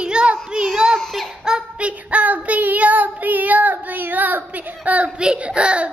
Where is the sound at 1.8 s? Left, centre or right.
Right.